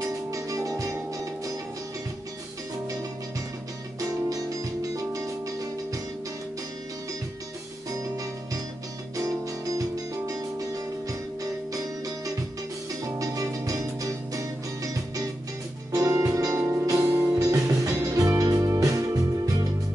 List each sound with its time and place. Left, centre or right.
0.3 s music: right
4.9 s music: right
9.1 s music: right
13.2 s music: right
16.5 s music: right
16.8 s music: right